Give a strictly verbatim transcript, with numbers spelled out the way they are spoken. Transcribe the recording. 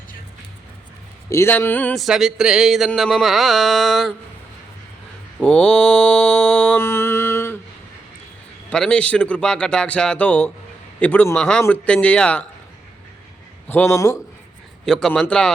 ఇదం సవిత్రే ఇదన్న మమ. ఓం. పరమేశ్వరుని కృపా కటాక్షాతో ఇప్పుడు మహామృత్యుంజయ హోమము యొక్క మంత్ర.